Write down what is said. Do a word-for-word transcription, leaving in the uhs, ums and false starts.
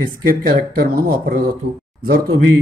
Escape character म्हणून वापरला जातो. जर तुम्ही.